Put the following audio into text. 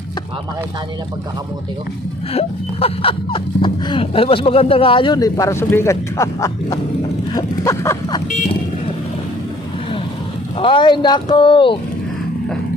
Baka makita nila pagkakamote ko. Ay, mas maganda nga yun eh, para sumikat ka. Ay, nako.